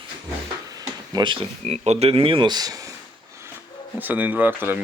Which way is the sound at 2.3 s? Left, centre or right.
Right.